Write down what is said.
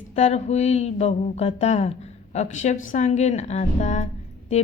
विस्तार होईल बहुकथा. आक्षेप सांगेन आता. ते.